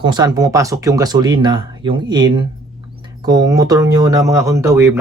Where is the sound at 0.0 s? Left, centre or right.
Centre.